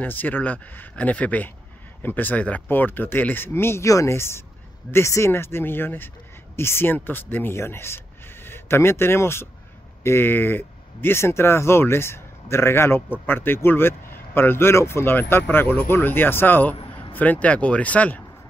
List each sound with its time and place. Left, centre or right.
0.0 s speech: left
3.8 s speech: left